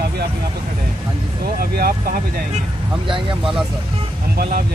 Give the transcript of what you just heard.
अभी आप यहाँ पे खड़े हैं। हाँ जी। तो अभी आप कहाँ पे जाएंगे? हम जाएंगे अम्बाला सर। अम्बाला आप।